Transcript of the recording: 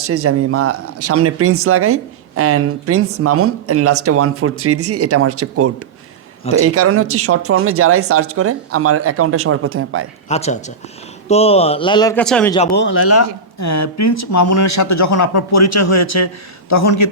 যে আমি সামনে প্রিন্স লাগাই and Prince Mamun and লাস্টে 143 দিছি, এটা আমার হচ্ছে কোড। তো এই কারণে হচ্ছে শর্ট ফর্মে যারাই সার্চ করে আমার অ্যাকাউন্টটা সবার প্রথমে পায়। আচ্ছা আচ্ছা, তো লাইলার কাছে আমি যাব। লাইলা, প্রিন্স মামুনের সাথে যখন আপনার পরিচয় হয়েছে তখন কি